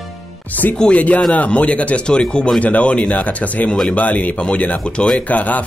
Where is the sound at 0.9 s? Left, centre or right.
Left.